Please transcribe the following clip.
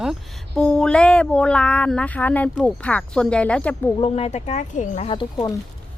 ปูเล่โบราณนะคะแนนปลูกผักส่วนใหญ่แล้วจะปลูกลงในตะกร้าเข่งนะคะ ทุกคน